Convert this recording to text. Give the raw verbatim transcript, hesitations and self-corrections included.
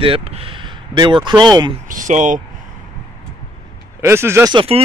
Dip, they were chrome. So this is just a food.